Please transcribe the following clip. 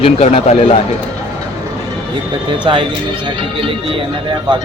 आयोजन करण्यात आलेलं आहे. हे कथेचं आयोजनासाठी केले की येणाऱ्या.